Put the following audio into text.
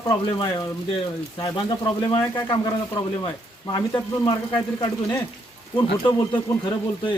Problem आहे, म्हणजे साहेबांचा प्रॉब्लेम आहे काय कामगारांचा प्रॉब्लेम आहे? मग आम्ही त्यातून मार्ग काहीतरी काढतो ना. कोण खोटं बोलतोय, कोण खरं बोलतोय.